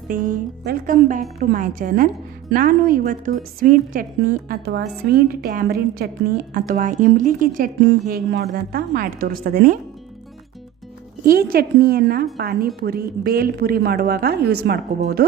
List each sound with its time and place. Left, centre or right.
0.1 s a woman's voice: right
11.3 s a woman's voice: right